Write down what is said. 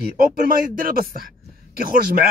Open minded ديال بصح، كيخرج مع.